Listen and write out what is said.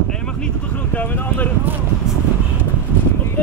En je mag niet op de grond komen, de andere.